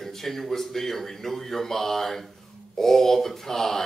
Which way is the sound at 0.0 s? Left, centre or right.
Centre.